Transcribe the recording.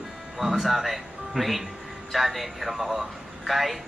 Kumuha ka sa akin. Rain, Chane, hiram ako. Kai,